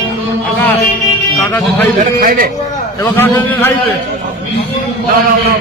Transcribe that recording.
আকাশ কাকাকে খাইবে, খাইবে। এবার কাকাকে খাইবে। না না না।